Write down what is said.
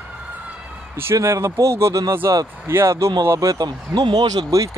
Еще, наверное, полгода назад я думал об этом, ну, может быть,